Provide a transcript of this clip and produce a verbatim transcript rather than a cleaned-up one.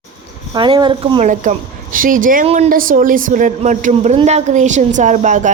அனைவருக்கும் வணக்கம். ஸ்ரீ ஜெயங்கொண்ட சோழீஸ்வரர் மற்றும் பிருந்தா கிரியேஷன் சார்பாக.